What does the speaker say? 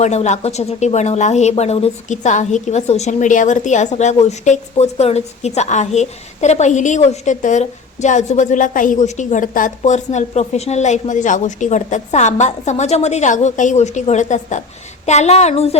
बनवला, कशासाठी बनवला, हे बनवणं चुकीचं आहे किंवा सोशल मीडियावरती या सगळ्या गोष्टी एक्सपोज करणं चुकीचं आहे. तर पहिली गोष्ट तर ज्या आजूबाजूला काही गोष्टी घडतात, पर्सनल प्रोफेशनल लाईफमध्ये ज्या गोष्टी घडतात, समाजामध्ये ज्या काही गोष्टी घडत असतात, त्याला अनुसरून.